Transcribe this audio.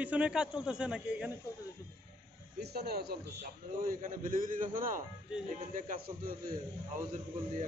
পিছনে কাজ চলতেছে নাকি এখানে চলতেছে শুধু? পিছনে চলতেছে। আপনার ওই এখানে বেলি ব্রিজ আছে না, এখান থেকে কাজ চলতেছে, হাউসের পুকুর দিয়ে।